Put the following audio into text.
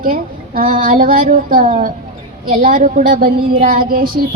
ಹಲವಾರು ಎಲ್ಲರೂ ಕೂಡ ಬಂದಿದ್ದೀರಾ. ಹಾಗೆ ಶಿಲ್ಪ.